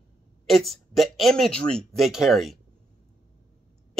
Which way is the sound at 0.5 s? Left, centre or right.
Centre.